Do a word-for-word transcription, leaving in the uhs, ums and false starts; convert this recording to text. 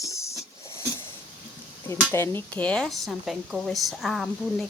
Dienteni, guys, sampai engko wis ambune.